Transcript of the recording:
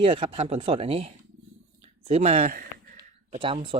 เยื่อครับทานผลสดอันนี้ ซื้อมา ประจำสวน